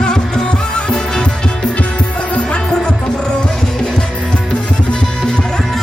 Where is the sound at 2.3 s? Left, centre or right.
Centre.